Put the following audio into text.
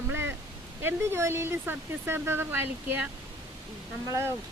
നമ്മൾ എന്ത് ജോലിയിലും സത്യസന്ധത പാലിക്കുക. നമ്മൾ.